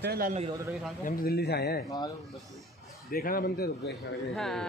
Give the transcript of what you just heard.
Line लगी रहो। हम तो दिल्ली से आए हैं, देखा ना बनते रुक गए। हाँ।